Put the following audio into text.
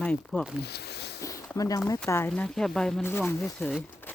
ม้พวกนี้ มันยังไม่ตายนะ แค่ใบมันร่วงเฉยๆ